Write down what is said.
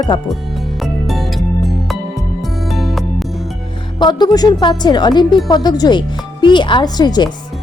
কাপুর। পদ্মভূষণ পাচ্ছেন Olympic পদকজয়ী PR Sreejesh.